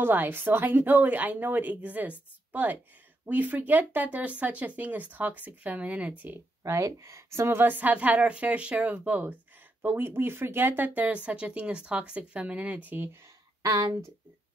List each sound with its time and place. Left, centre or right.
0.0 s speech: right
6.6 s speech: right
11.0 s speech: centre
13.6 s speech: right